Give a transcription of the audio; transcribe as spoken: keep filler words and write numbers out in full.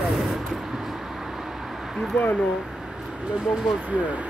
Tu vois, non? Le montgolfière.